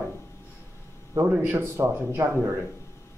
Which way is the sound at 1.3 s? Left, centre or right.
Right.